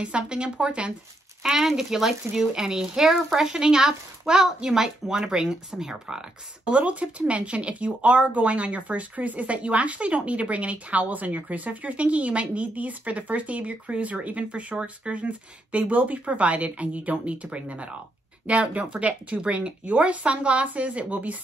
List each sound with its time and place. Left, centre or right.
0.0 s speech: right
1.4 s speech: centre
6.6 s speech: right